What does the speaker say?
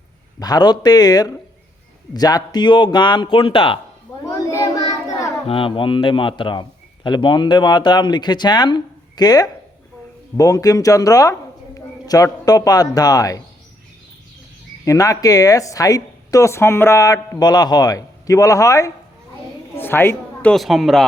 ভারতের জাতীয় গান কোনটা? হ্যাঁ, বন্দে মাতরম। তাহলে বন্দে মাতরম লিখেছেন কে? বঙ্কিমচন্দ্র চট্টোপাধ্যায়। এনাকে সাহিত্য সম্রাট বলা হয়। কি বলা হয়? সাহিত্য সম্রাট।